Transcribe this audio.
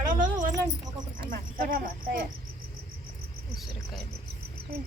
ఉసిరికాయలు.